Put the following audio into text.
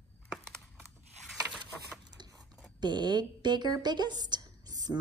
Big, bigger, biggest.